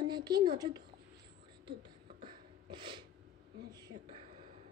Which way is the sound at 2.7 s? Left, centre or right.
Centre.